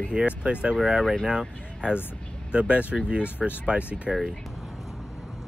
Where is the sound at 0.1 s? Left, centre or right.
Right.